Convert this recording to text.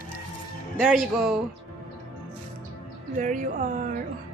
There you go. There you are.